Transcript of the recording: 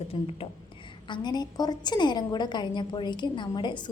കേട്ടോ. അങ്ങനെ കുറച്ച് നേരം കൂടെ കഴിഞ്ഞപ്പോഴേക്ക് നമ്മുടെ